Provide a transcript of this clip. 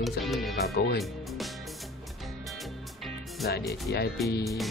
Hướng dẫn để vào cấu hình. Giải địa chỉ IP.